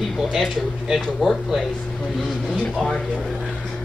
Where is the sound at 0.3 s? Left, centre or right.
Centre.